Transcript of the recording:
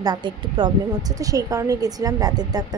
দাঁতে একটু প্রবলেম হচ্ছে, তো সেই কারণে গেছিলাম দাঁতের ডাক্তার।